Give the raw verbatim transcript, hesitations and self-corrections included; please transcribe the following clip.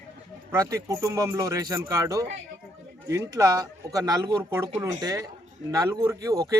ప్రతి కుటుంబంలో ration card, ఇంట్లో ఒక నలుగురు కొడుకులు ఉంటే నలుగురికి ఒకే.